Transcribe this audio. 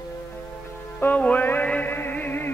Away.